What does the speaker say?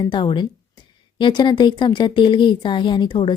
आवडेल. याच्यानंतर 1 चमचा तेल घ्यायचं आहे आणि थोडं.